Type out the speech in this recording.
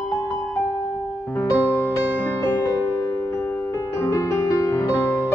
(no speech)